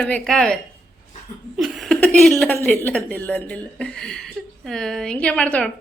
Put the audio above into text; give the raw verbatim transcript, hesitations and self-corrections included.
ಬೇಕಾವೆ? ಇಲ್ಲೊಂದು, ಇಲ್ಲೊಂದು, ಇಲ್ಲೊಂದು, ಇಲ್ಲ. ಹಿಂಗೆ ಮಾಡ್ತಾಳೆ.